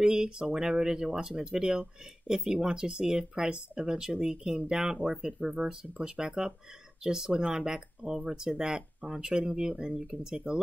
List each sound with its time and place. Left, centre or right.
0.0 s speech: centre